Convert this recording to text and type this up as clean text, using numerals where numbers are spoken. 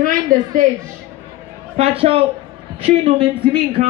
Behind the stage. Pacho, Twi no mentimi nka.